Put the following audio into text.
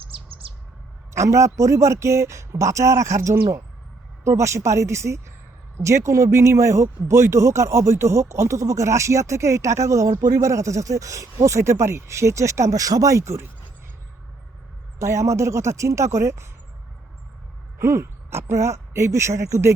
আমরা পরিবারকে বাঁচায় রাখার জন্য প্রবাসে পাড়ি দিছি, যে কোনো বিনিময় হোক, বৈধ হোক আর অবৈধ হোক, অন্ততপক্ষে রাশিয়া থেকে এই টাকাগুলো আমার পরিবারের কাছে যাতে পৌঁছাইতে পারি সেই চেষ্টা আমরা সবাই করি। তাই আমাদের কথা চিন্তা করে আপনারা এই বিষয়টা একটু দেখবেন।